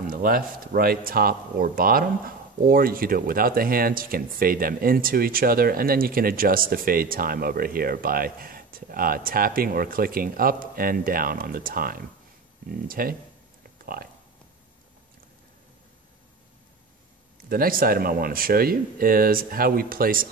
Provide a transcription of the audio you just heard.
From the left, right, top, or bottom, or you could do it without the hands. You can fade them into each other, and then you can adjust the fade time over here by tapping or clicking up and down on the time. Okay, apply. The next item I want to show you is how we place